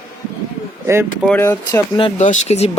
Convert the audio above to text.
এরপরে হচ্ছে আপনার 10 কেজি।